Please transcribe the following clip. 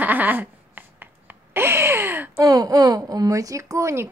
엄마 씻고 오니까.